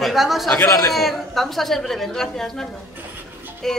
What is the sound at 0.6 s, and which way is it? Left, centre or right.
Speech, left.